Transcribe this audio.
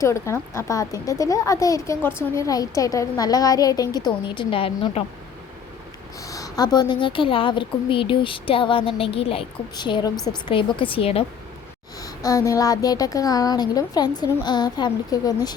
കൊടുക്കണം. അപ്പോൾ അതിന്റെ ഇതിൽ അതായിരിക്കും കുറച്ചും കൂടി റൈറ്റായിട്ട് ഒരു നല്ല കാര്യമായിട്ട് എനിക്ക് തോന്നിയിട്ടുണ്ടായിരുന്നു കേട്ടോ. അപ്പോൾ നിങ്ങൾക്ക് എല്ലാവർക്കും വീഡിയോ ഇഷ്ടമാവാന്നുണ്ടെങ്കിൽ ലൈക്കും ഷെയറും സബ്സ്ക്രൈബൊക്കെ ചെയ്യണം. നിങ്ങൾ ആദ്യമായിട്ടൊക്കെ കാണുകയാണെങ്കിലും ഫ്രണ്ട്സിനും ഫാമിലിക്കൊക്കെ ഒന്ന്.